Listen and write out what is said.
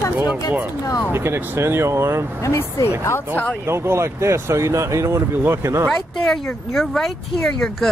You'll get to know. You can extend your arm. Let me see. Like, I'll tell you. Don't go like this, so you're not. You don't want to be looking up. Right there, you're right here. You're good.